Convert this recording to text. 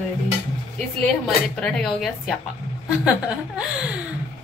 इसलिए हमारे पराठे का हो गया स्यापा।